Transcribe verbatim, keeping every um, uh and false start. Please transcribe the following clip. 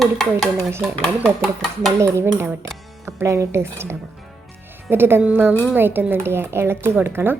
കൂടി പോയിട്ടുണ്ട്, പക്ഷേ എന്നാലും കുഴപ്പമില്ല, കുറച്ച് നല്ല എരിവുണ്ടാവട്ടെ, അപ്പോഴാണ് ടേസ്റ്റ് ഉണ്ടാവുക. എന്നിട്ട് ഇത് നന്നായിട്ടൊന്ന് എന്ത് ചെയ്യുക, ഇളക്കി കൊടുക്കണം.